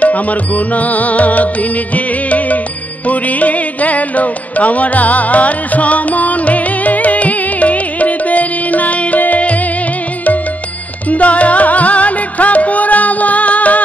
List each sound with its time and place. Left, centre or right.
0.0 s music: left
11.1 s music: left